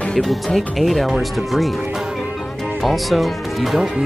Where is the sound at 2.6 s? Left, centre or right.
Centre.